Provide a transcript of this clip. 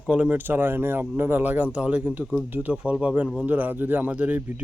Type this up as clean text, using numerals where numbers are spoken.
কলমের চারা এনে আপনারা লাগান, তাহলে কিন্তু খুব দ্রুত ফল পাবেন। বন্ধুরা, যদি আমাদের এই ভিডিও